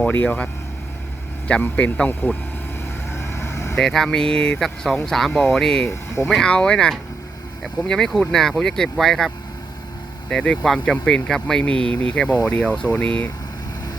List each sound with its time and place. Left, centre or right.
0.0 s a man's voice: left
1.6 s a man's voice: left
3.1 s vehicle: left
3.8 s speech: centre
10.2 s speech: centre
10.6 s speech: centre